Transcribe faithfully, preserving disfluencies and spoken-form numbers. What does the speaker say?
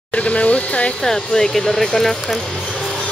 Lo que me gusta esta, puede que lo reconozcan.